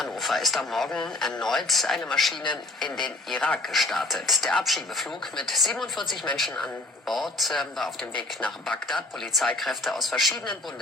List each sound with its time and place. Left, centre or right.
0.0 s speech: centre
2.4 s a man's voice: left
3.3 s speech: centre
3.7 s speech: centre
9.6 s speech: centre